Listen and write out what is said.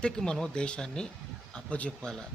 మనం దేశాన్ని అప్పజెప్పాల.